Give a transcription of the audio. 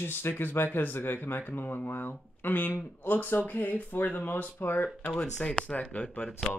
Stickers by Kezuka, come back in a long while. I mean, looks okay for the most part. I wouldn't say it's that good, but it's all